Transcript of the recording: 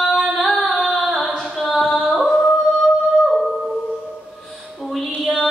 Ульяночка.